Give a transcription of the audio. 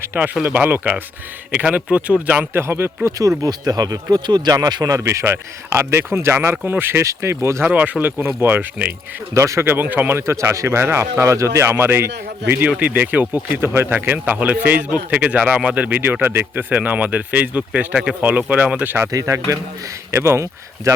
আসলে ভালো কাজ। এখানে প্রচুর জানতে হবে, প্রচুর বুঝতে হবে, প্রচুর জানাশোনার বিষয়। আর দেখুন, জানার কোনো শেষ নেই, বোঝারও আসলে কোনো বয়স নেই। দর্শক এবং সম্মানিত চাষি ভাইরা, আপনারা যদি আমার এই ভিডিওটি দেখে উপকৃত হয়ে থাকেন, তাহলে ফেসবুক থেকে যারা আমাদের ভিডিওটা দেখতেছেন, আমাদের ফেসবুক পেজটাকে ফলো করে আমাদের সাথেই থাকবেন এবং যারা